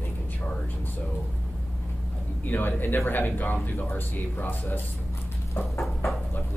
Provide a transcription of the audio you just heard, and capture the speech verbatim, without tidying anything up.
They can charge. And so, you know, and, and never having gone through the R C A process, luckily.